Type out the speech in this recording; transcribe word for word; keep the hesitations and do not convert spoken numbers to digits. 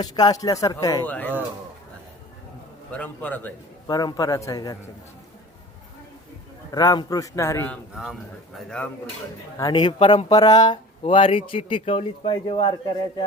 का असल्यासारखं आहे. हो, आहे ना. परंपराच आहे. परंपराच आहे घरच्यांची. रामकृष्ण हरी. राम रामकृष्ण. आणि ही परंपरा वारीची टिकवलीच पाहिजे वारकऱ्याच्या.